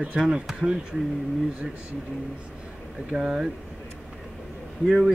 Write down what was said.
A ton of country music CDs I got. Here we